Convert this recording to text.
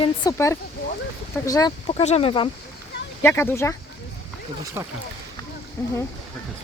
Więc super. Także pokażemy Wam. Jaka duża? To jest taka.